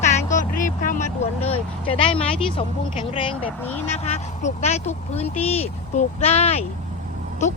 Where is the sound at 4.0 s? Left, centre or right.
Left.